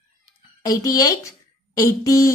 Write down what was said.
88, 80.